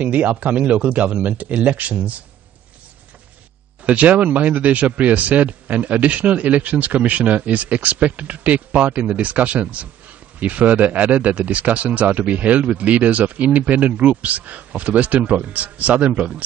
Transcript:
The upcoming local government elections. The chairman Mahinda Deshapriya said an additional elections commissioner is expected to take part in the discussions. He further added that the discussions are to be held with leaders of independent groups of the Western Province, Southern Province,